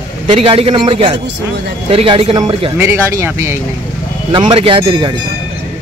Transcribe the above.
तेरी गाड़ी का नंबर क्या है? तेरी गाड़ी का नंबर क्या है? मेरी गाड़ी यहाँ पे है ही नहीं। नंबर क्या है तेरी गाड़ी का?